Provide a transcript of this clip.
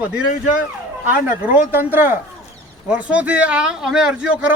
વધી રહ્યું છે. આ નગરોળ તંત્ર વર્ષોથી આ અમે અરજીઓ કરવા.